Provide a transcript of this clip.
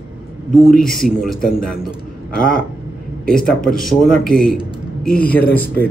Durísimo le están dando a esta persona que irrespetó.